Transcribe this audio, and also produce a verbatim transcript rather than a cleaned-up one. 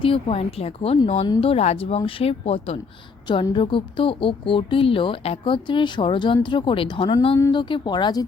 দ্বিতীয় পয়েন্ট লেখো, নন্দ রাজবংশের পতন। চন্দ্রগুপ্ত ও কৌটিল্য একত্রে ষড়যন্ত্র করে ধননন্দকে পরাজিত।